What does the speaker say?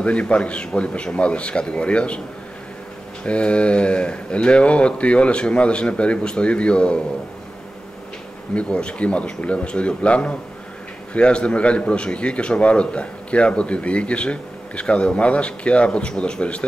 Δεν υπάρχει στις υπόλοιπες ομάδες της κατηγορίας. Λέω ότι όλες οι ομάδες είναι περίπου στο ίδιο μήκος κύματος που λέμε, στο ίδιο πλάνο. Χρειάζεται μεγάλη προσοχή και σοβαρότητα και από τη διοίκηση της κάθε ομάδας και από τους ποδοσφαιριστές.